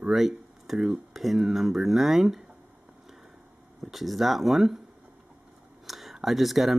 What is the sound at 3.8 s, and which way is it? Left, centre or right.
Speech, centre.